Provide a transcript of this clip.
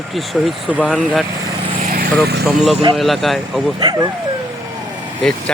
শহীদ সোবহানঘাট সড়ক সংলগ্ন এলাকায় অবস্থিত। এর।